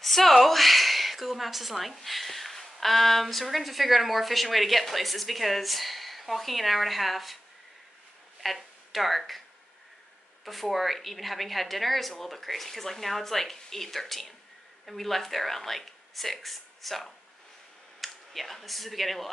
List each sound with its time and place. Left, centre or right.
0.0 s a woman's voice: centre
8.4 s speech: centre
10.4 s speech: centre